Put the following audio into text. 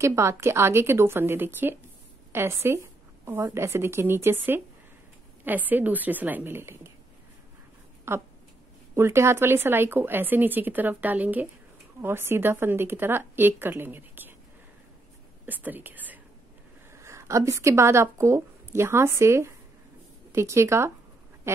के बाद के आगे के दो फंदे देखिए ऐसे और ऐसे देखिए नीचे से ऐसे दूसरी सिलाई में ले लेंगे। अब उल्टे हाथ वाली सिलाई को ऐसे नीचे की तरफ डालेंगे और सीधा फंदे की तरह एक कर लेंगे, देखिए इस तरीके से। अब इसके बाद आपको यहां से देखिएगा।